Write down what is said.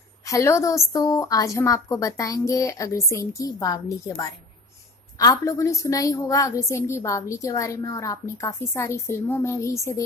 Hello दोस्तों, आज हम आपको बताएंगे अग्रसेन की बावली के बारे में। आप लोगों ने सुना ही होगा अग्रसेन की बावली के बारे में और आपने काफ़ी सारी फिल्मों में भी इसे।